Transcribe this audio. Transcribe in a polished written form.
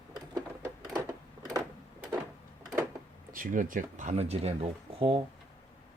지그재그 바느질해 놓고.